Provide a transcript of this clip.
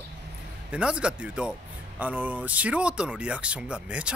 で、なぜかっていうと、素人のリアクションがめちゃ